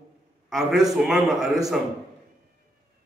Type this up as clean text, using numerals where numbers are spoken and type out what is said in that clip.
Arrest some man, na arrest am.